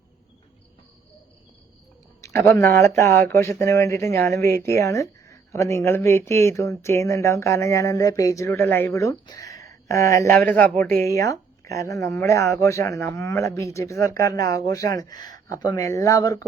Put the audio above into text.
അപ്പം നാളത്തെ ആഘോഷത്തിന് വേണ്ടിയിട്ട് ഞാനും വെയിറ്റ് ചെയ്യാണ്. അപ്പം നിങ്ങളും വെയിറ്റ് ചെയ്യുന്നുണ്ടാവും. കാരണം ഞാൻ എന്റെ പേജിലൂടെ ലൈവ് ഇടും. എല്ലാവരും സപ്പോർട്ട് ചെയ്യുക. കാരണം നമ്മുടെ ആഘോഷമാണ്, നമ്മളെ BJP സർക്കാരിന്റെ ആഘോഷമാണ്. അപ്പം എല്ലാവർക്കും.